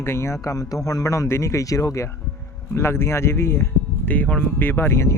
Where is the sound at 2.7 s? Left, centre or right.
Left.